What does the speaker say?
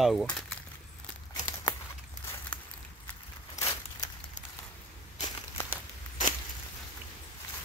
Agua.